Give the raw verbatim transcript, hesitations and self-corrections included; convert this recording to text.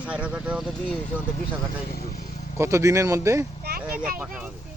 চার হাজার টাকার মধ্যে বিয়ে হয়েছে, অন্তত বিশ হাজার টাকা বিক্রি হচ্ছে। কত দিনের মধ্যে? এই এক মাসের মধ্যে।